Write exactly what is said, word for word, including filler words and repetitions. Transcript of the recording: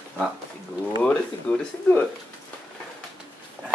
Ó, segura, segura, segura.